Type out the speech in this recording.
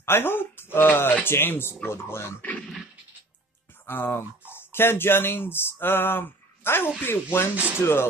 I hope James would win. Ken Jennings, I hope he wins to a